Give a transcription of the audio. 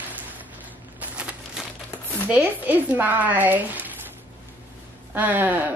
This is my